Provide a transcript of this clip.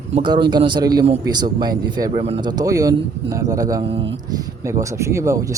Magkaroon ka ng sarili mong peace of mind if ever man na totoo yun, na talagang may kausap siyang iba, which is